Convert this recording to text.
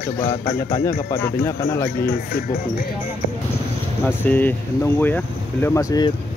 Coba tanya-tanya ke Pak Dodinya karena lagi sibuk nih. Masih nunggu ya. Beliau masih.